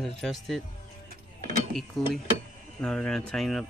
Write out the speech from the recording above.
Adjust it equally. Now we're going to tighten up.